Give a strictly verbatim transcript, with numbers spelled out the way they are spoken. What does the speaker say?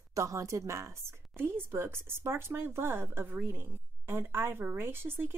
The Haunted Mask. These books sparked my love of reading, and I voraciously